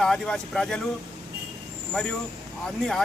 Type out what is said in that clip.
ఆదివాసీ ప్రజలు మరియు అన్ని.